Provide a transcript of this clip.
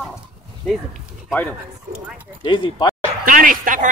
Daisy, fight him. Daisy, fight. Donnie, stop.